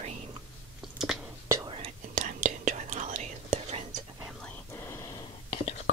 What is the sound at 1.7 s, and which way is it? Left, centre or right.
Whispering, right.